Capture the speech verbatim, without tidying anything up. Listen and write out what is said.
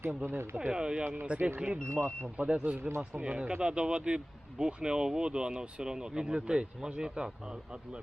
Донизу. Таке, Та я, я на таке хліб з маслом, паде завжди маслом донизу. Ні, Коли до води бухне о воду, воно все одно там Відлетить, може і так. Ну. Отле.